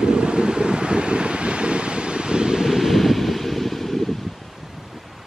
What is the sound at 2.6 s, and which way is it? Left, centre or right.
Waves, centre.